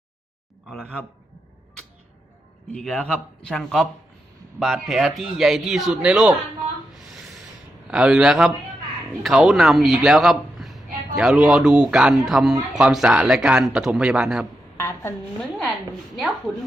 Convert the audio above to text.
เอาละครับ อีกแล้วครับ ช่างก๊อฟบาดแผลที่ใหญ่ที่สุดในโลก เอาอีกแล้วครับ เขานำอีกแล้วครับ เดี๋ยวรอดูการทำความสะอาดและการปฐมพยาบาลนะครับ พันมึงอันแนวขุน